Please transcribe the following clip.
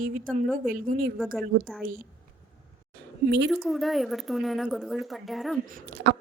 జీవితంలో వెలుగుని ఇవ్వగలుగుతాయి. మీరు కూడా ఎవరితోనైనా గొడవలు పడ్డారా?